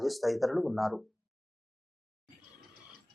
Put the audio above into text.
తదితరులు ఉన్నారు.